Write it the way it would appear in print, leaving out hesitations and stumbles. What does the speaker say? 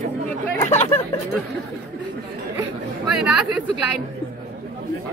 Meine Nase ist zu klein.